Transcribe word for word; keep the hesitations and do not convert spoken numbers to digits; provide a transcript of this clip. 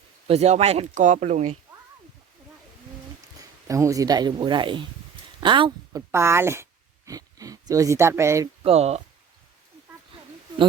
เปิดสิเอาไม้คันกอปะลุงนี่ แต่หูสิได้หรือบ่ได้ เอ้าปดปลาเลย สิว่าสิตัดไปก็ น้อง